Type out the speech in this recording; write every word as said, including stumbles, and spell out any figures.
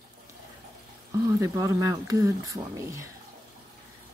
Oh, they brought them out good for me.